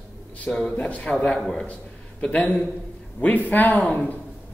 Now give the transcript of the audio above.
So that's how that works. But then we found